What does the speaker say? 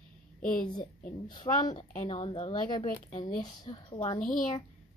is in front and on the Lego brick, and this one here